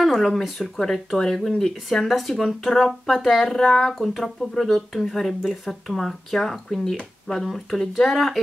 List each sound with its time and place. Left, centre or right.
0.0 s speech: centre